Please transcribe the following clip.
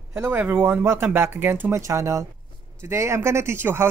Hello everyone, welcome back again to my channel. Today I'm gonna teach you how